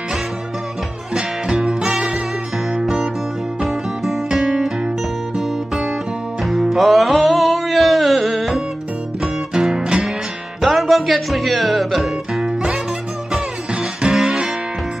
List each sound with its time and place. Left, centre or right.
1.1 s music: centre
10.6 s music: centre
12.4 s music: centre